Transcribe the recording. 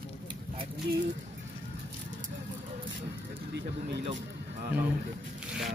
Kahit hindi siya bumilog, makakahuli.